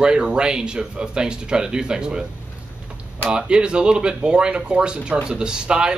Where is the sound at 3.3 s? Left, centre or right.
Centre.